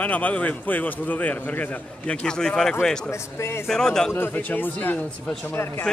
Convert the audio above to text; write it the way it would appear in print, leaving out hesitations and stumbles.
Ma no, ma poi è il vostro dovere, perché vi hanno chiesto di fare questo. Però noi facciamo sì che non si faccia male.